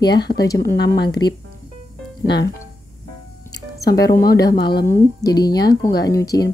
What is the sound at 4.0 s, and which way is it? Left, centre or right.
Speech, centre.